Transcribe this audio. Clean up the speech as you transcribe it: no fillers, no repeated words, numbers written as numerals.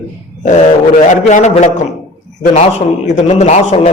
ஒரு அருமையான விளக்கம். இது வந்து நான் சொல்ல.